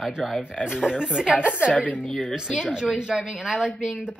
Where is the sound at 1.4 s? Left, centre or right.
Right.